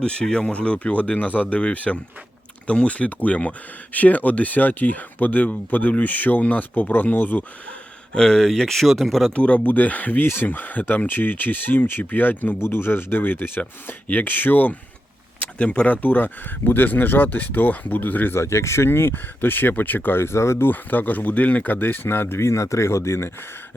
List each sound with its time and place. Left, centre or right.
0.0 s speech: centre
7.7 s speech: centre
9.3 s speech: left
12.5 s speech: left
15.4 s speech: left
16.0 s speech: left
18.3 s speech: left
20.7 s speech: left